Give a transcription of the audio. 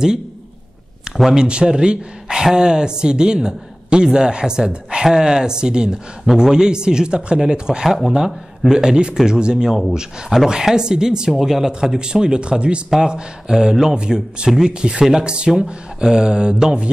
Dit wa min sharri hasidin idha hasad. Hasidin. Donc vous voyez ici, juste après la lettre ha, on a le alif que je vous ai mis en rouge. Alors hasidin, si on regarde la traduction, ils le traduisent par l'envieux, celui qui fait l'action d'envier.